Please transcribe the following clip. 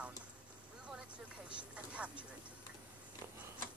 Move on its location and capture it.